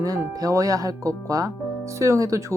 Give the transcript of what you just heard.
배워야 할 것과 수용해도